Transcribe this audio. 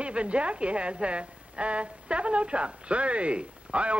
Even Jackie has her. 7 no trump. Say, I